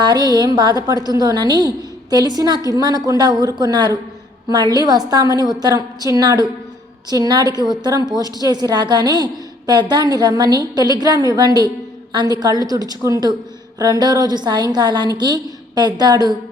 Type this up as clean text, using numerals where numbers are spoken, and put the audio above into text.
భార్య ఏం బాధపడుతుందోనని తెలిసినా కిమ్మనకుండా ఊరుకున్నారు. మళ్ళీ వస్తామని ఉత్తరం చిన్నాడు. చిన్నాడికి ఉత్తరం పోస్టు చేసి రాగానే పెద్దాన్ని రమ్మని టెలిగ్రామ్ ఇవ్వండి అంది కళ్ళు తుడుచుకుంటూ. రెండో రోజు సాయంకాలానికి పెద్దాడు.